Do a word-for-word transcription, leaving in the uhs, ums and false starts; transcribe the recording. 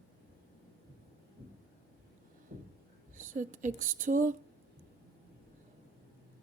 Set X two.